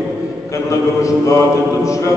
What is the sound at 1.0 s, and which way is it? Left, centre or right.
Speech, left.